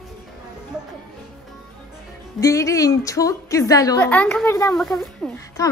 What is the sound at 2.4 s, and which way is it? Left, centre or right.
A woman's voice, centre.